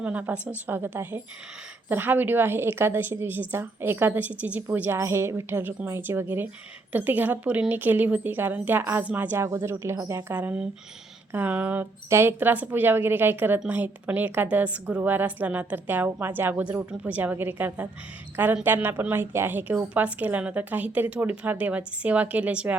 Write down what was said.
मनापासून स्वागत आहे. तर हा व्हिडिओ आहे एकादशी दिवशीचा. एकादशीची जी पूजा आहे विठ्ठल रुक्माईची वगैरे, तर ती घरात पोरींनी केली होती, कारण त्या आज माझ्या अगोदर उठल्या होत्या. कारण त्या एकतर असं पूजा वगैरे काही करत नाहीत, पण एकादश गुरुवार असला ना तर त्या माझ्या अगोदर उठून पूजा वगैरे करतात. कारण त्यांना पण माहिती आहे की उपवास केला ना तर काहीतरी थोडीफार देवाची सेवा केल्याशिवाय.